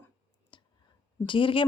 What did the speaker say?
ಜೀರಿಗೆ.